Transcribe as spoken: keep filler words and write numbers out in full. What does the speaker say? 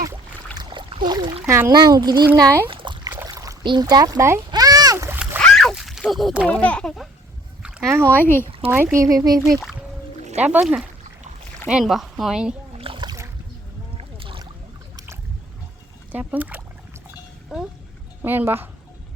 ห้ามนั่งกินดินได้ ปิงจับได้ โอ้ย หาหอยพี่หอยพี่พี่พี่พี่ จับเบิ้งค่ะ แม่นบ่หอยนี่ จับเบิ้ง แม่นบ่